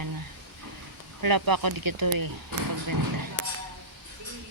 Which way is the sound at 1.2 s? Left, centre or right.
Right.